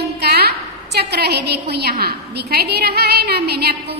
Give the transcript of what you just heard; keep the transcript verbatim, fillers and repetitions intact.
का चक्र है। देखो यहाँ दिखाई दे रहा है ना, मैंने आपको।